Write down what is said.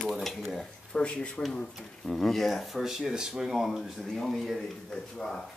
Water here. First year swing arm. Mm-hmm. Yeah, first year the swing arm, it was the only year they did that drop.